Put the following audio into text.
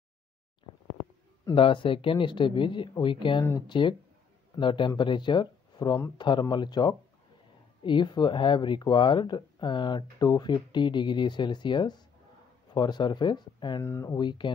The second step is we can check the temperature from thermal chalk. If have required 250 degrees Celsius for surface, and we can.